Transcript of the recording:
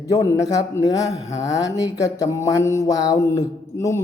ย่นนะครับ เนื้อหานี่ก็จะมันวาวหนึกนุ่ม